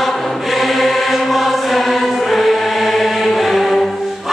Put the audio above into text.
Omnipotent reigneth.